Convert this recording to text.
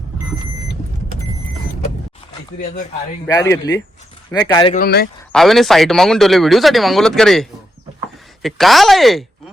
Bat घेतली नाही, कार्यक्रम नाही. हवे साईट मागून ठेवले, व्हिडिओ साठी मागवलं का रे? हे का आलाय?